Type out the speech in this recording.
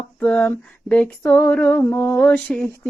Attım, bek zormuş.